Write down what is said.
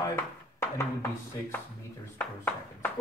And it will be 6 meters per second.